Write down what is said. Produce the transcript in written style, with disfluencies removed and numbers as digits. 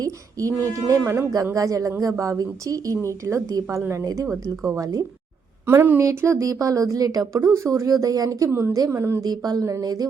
ఈ నీటినే మనం గంగాజలంగా భావించి ఈ నీటిలో దీపాలను అనేది వదులుకోవాలి. మనం నీటిలో దీపాలు వదిలేటప్పుడు సూర్యోదయానికి ముందే మనం దీపాలను అనేది